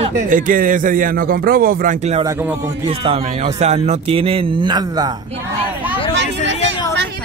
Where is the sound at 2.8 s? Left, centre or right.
Right.